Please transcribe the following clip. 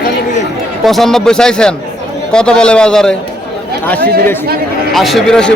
95 চাইছেন। কত বলে বাজারে? 80 82। 80 82।